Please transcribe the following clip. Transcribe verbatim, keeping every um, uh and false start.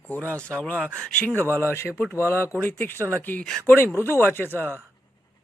गोरा सावळा, शिंगवाला, शेपूटवाला, कोणी तीक्ष्ण नखी, कोणी मृदू वाचेचा.